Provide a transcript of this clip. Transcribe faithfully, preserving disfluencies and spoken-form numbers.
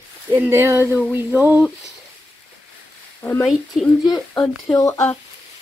And there are the results. I might change it until I.